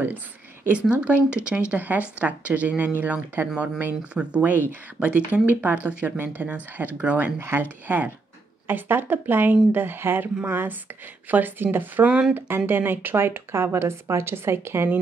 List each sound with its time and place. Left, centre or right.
0.7 s a woman's voice: right
6.1 s a woman's voice: right
7.3 s a woman's voice: right
7.6 s a woman's voice: right
12.1 s speech: centre
12.4 s speech: right